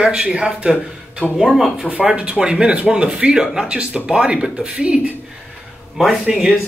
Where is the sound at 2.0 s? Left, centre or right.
Centre.